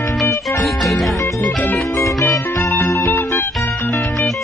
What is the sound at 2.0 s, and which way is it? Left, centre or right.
Music, left.